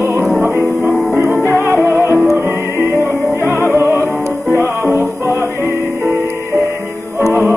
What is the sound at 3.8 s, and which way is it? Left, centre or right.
Music, right.